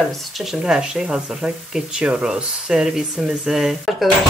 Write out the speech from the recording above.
Servis için şimdi her şey hazıra geçiyoruz servisimize. Arkadaşlar.